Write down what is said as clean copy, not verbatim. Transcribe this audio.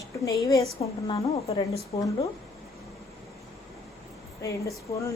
నెయ్యి వేసుకుంటున్నాను, ఒక 2 స్పూన్లు. 2 స్పూన్లు.